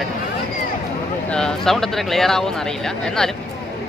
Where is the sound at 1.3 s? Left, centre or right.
Centre.